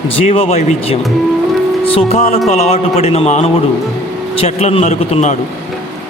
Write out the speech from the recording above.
జీవ వైవిధ్యం. సుఖాలకు అలవాటు పడిన మానవుడు చెట్లను నరుకుతున్నాడు.